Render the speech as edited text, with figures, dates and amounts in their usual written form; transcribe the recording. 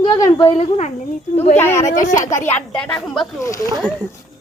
दोघांनी बैल घेऊन आणले नाही तुम्ही. तुमच्या घराच्या शेजारी अड्डा टाकून बसलो होतो.